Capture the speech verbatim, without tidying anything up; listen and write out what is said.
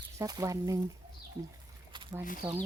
สักวันหนึ่ง วันสอง